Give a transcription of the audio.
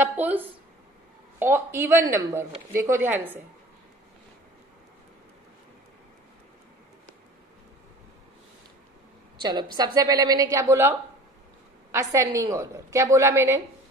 Suppose और even number हो, देखो ध्यान से, चलो सबसे पहले मैंने क्या बोला? Ascending order. क्या बोला मैंने?